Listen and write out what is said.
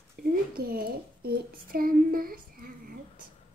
Okay, it's a massage.